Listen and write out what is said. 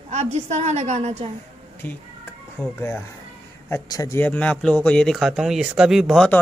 आप जिस तरह लगाना चाहें। ठीक हो गया। अच्छा जी, अब मैं आप लोगों को ये दिखाता हूँ, इसका भी बहुत।